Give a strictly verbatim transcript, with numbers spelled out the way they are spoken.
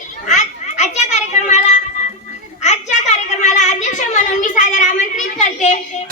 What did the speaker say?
आज आजच्या कार्यक्रमाला आजच्या कार्यक्रमाला अध्यक्ष म्हणून मी सादर आमंत्रित करते.